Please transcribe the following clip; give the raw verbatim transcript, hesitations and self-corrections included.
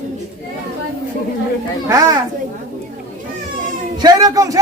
হ্যাঁ, সেই রকম।